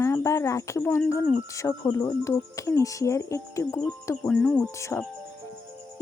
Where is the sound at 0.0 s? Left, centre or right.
Left.